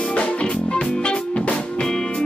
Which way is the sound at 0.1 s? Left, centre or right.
Left.